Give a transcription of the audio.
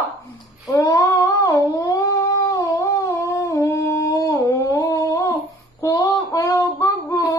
Oh, I love.